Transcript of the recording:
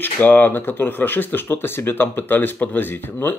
На которых рашисты что-то себе там пытались подвозить. Но